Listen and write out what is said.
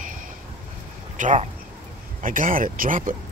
Drop. I got it. Drop it.